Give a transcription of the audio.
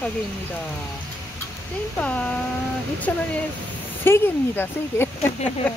가게입니다. 땡빵 2,000원에 3개입니다. 3개.